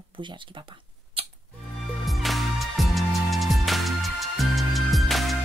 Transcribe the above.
Buziaczki, papa.